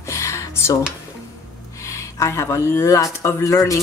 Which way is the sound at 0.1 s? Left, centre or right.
Left.